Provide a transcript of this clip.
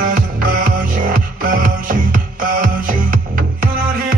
About you, about you, about you. You're not here.